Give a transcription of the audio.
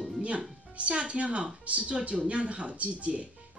酿。夏天哈是做酒酿的好季节。